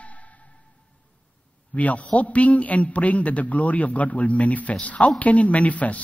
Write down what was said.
We are hoping and praying that the glory of God will manifest. How can it manifest?